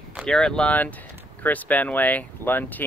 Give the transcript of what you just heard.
Garrett Lund, Chris Benway, Lund Team.